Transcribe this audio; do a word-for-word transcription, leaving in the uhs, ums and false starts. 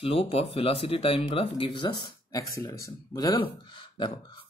Slope of velocity time graph gives us acceleration. বোঝা গেল? দেখো।